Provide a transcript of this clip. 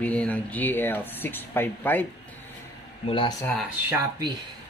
Bili ng GL655 mula sa Shopee.